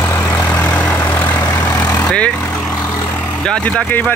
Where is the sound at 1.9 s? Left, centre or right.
Centre.